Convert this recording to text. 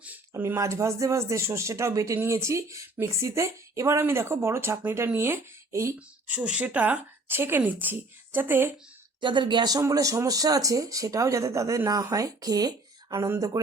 আমি মাছ ভাজতে ভাজতে সর্ষেটাও বেটে নিয়েছি মিক্সিতে। এবার আমি দেখো বড় ছাঁকনিটা নিয়ে এই সর্ষেটা ছেঁকে নিচ্ছি, যাতে যাদের গ্যাস অম্বলের সমস্যা আছে সেটাও যাতে তাদের না হয়, খেয়ে আনন্দ করে।